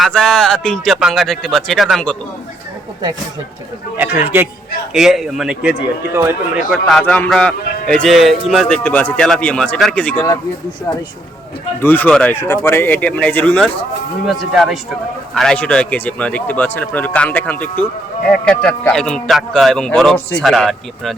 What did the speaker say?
তাজা তিনটা পাঙ্গাস দেখতে পাচ্ছি, এটার দাম কত? কত? 160 টাকা। 160 মানে কেজি আর কি। তো এরপর তাজা আমরা এই যে ই মাছ দেখতে পাচ্ছি, তেলাপিয়া মাছ, এটার কেজি কত? তেলাপিয়া 200 250। 200 250। তারপরে এটা মানে এই যে রুই মাছ? রুই মাছ এটা 250 টাকা। 250 টাকা কেজি। আপনারা দেখতে পাচ্ছেন, আপনার কান দেখান তো একটু। একটা টাটকা, একদম টাটকা এবং বরফ ছাড়া আর কি আপনারা।